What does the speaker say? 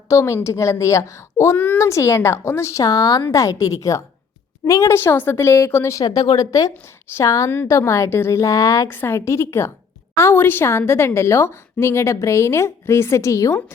10 minute നിങ്ങൾ എന്ത് ചെയ്യുക, ഒന്നും ചെയ്യണ്ട, ഒന്ന് ശാന്തമായിട്ടിരിക്കുക. നിങ്ങളുടെ ശ്വാസത്തിലേക്കൊന്ന് ശ്രദ്ധ കൊടുത്ത് ശാന്തമായിട്ട് റിലാക്സ് ആയിട്ടിരിക്കുക. ആ ഒരു ശാന്തത ഉണ്ടല്ലോ, നിങ്ങളുടെ ബ്രെയിന് റീസെറ്റ് ചെയ്യും.